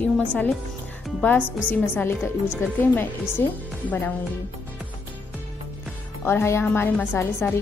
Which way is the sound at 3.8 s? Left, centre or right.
Left.